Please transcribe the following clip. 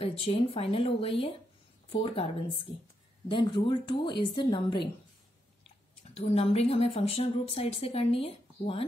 Chain final हो गई है 4 कार्बन्स की। Then rule 2 is the numbering. तो नंबरिंग हमें functional group side से करनी है। 1।